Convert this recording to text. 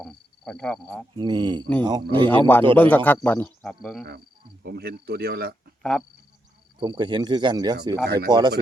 ก้อนทองเอา นี่ นี่ เอา นี่ เอาบาดนี้เบิ่งคักๆ บาดนี้ ครับ เบิ่ง ครับ ผมเห็นตัวเดียวละ ครับ ผมก็เห็นคือกัน เดี๋ยวสิให้พ่อแล้ว